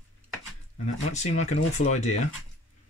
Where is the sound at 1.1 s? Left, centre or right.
Centre.